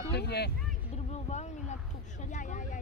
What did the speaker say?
Aktywnie. Dryblowałem i nad poprzeczką.